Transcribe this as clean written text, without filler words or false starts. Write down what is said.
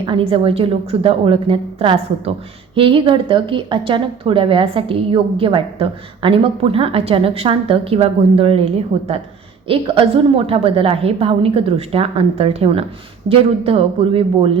आणि जवळचे लोकसुद्धा ओळखण्यात त्रास होतो. हेही घडतं की अचानक थोड्या वेळासाठी योग्य वाटतं आणि मग पुन्हा अचानक शांत किंवा गोंधळलेले होतात. एक अजून मोठा बदल आहे भावनिकदृष्ट्या अंतर ठेवणं. जे वृद्ध पूर्वी बोलणे.